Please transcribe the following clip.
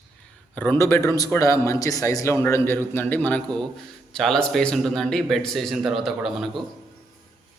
రెండు బెడ్రూమ్స్ కూడా మంచి సైజులో ఉండడం జరుగుతుందండి. మనకు చాలా స్పేస్ ఉంటుందండి బెడ్స్ వేసిన తర్వాత కూడా మనకు.